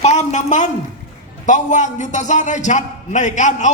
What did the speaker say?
ปั๊มน้ำมัน ต้องวางยุทธศาสตร์ให้ชัดในการเอา